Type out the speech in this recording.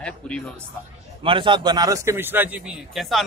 है पूरी व्यवस्था। हमारे साथ बनारस के मिश्रा जी भी हैं, कैसा?